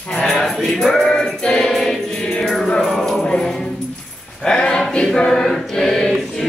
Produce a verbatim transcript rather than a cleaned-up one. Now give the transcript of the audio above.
Happy birthday, dear Rowan. Happy birthday.